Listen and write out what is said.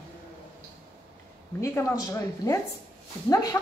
ملي كنرجعوا البنات عندنا الحق.